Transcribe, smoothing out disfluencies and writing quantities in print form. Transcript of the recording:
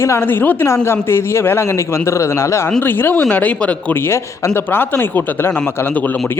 ரயிலானது 24ஆம் தேதியே வேளாங்கண்ணிக்கு வந்துடுறதுனால அன்று இரவு நடைபெறக்கூடிய அந்த பிரார்த்தனை கூட்டத்தில் நம்ம கலந்து கொள்ள முடியும்.